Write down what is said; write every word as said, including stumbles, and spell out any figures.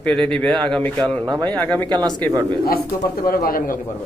পেরে দিবে আগামীকাল না ভাই, আগামীকাল আজকেই পারবে। আজকেও পারতে পারবে, আগামীকালকে পারবে।